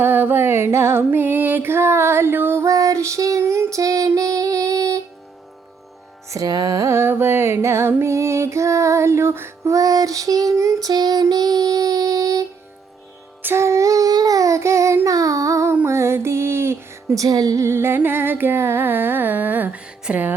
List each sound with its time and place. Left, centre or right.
0.0 s music: right
2.6 s female singing: right
6.2 s music: right
6.9 s music: right
9.6 s a sound: right
10.5 s a sound: right
10.8 s child singing: right
13.4 s music: right
15.0 s child singing: right
15.9 s a sound: right
17.2 s music: right
17.7 s music: right
20.1 s music: centre